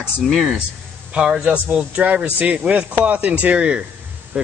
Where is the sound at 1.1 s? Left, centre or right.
Centre.